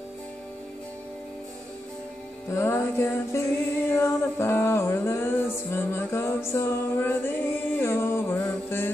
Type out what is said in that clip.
But I can feel the powerless when my cup's already overfilled.